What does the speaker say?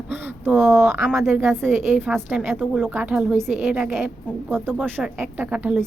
তো আমাদের কাছে এই ফার্স্ট টাইম এতগুলো কাঁঠাল হয়েছে, এর আগে গত বছর একটা কাঁঠাল হয়েছে।